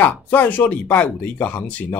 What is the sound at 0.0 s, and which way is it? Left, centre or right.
Speech, left.